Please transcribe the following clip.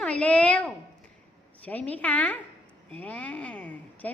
น่อยเร็ว ใช่ไหมคะ ใช่